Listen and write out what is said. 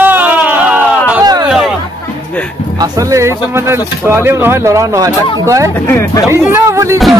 আচলতে এইটো মানে ছোৱালীও নহয়, ল'ৰাও নহয়, তাক কি কয়? হিজৰা বুলি কয়।